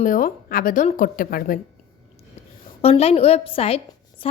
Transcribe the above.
আবেদন করতে পারবেন। Online website.